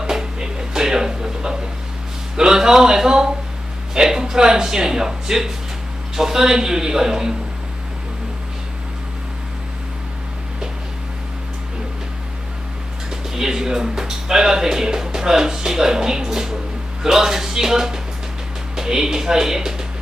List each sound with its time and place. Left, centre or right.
0.0 s a sound: centre
2.3 s a man's voice: centre
13.1 s a man's voice: centre